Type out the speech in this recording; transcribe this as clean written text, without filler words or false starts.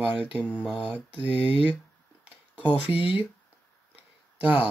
Coffee. Da.